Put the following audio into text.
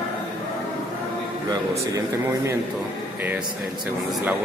Luego, siguiente movimiento es el segundo eslabón.